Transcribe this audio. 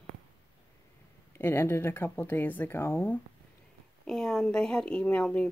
It ended a couple days ago, and they had emailed me